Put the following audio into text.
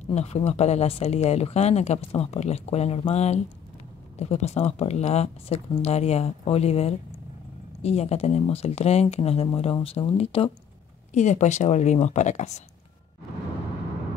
Nos fuimos para la salida de Luján, acá pasamos por la escuela normal, después pasamos por la secundaria Oliver y acá tenemos el tren que nos demoró un segundito y después ya volvimos para casa.